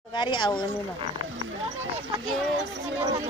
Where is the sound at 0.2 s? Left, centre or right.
Centre.